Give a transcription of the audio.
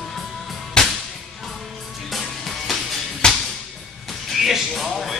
Yes.